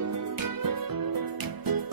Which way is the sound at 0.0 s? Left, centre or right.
Right.